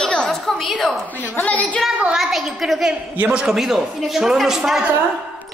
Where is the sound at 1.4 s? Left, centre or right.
Left.